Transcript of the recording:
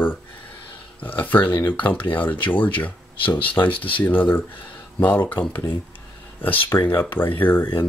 A fairly new company out of Georgia, so it's nice to see another model company spring up right here in